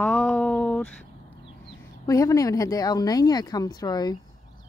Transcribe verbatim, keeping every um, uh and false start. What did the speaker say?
Cold. We haven't even had the El Nino come through.